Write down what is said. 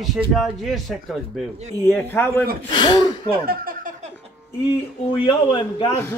Siedziała, gdzie jeszcze ktoś był. I jechałem czwórką i ująłem gazu.